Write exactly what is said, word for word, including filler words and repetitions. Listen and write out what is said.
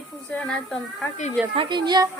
છે ને આજ તમે થાકી ગયા, થાકી ગયા.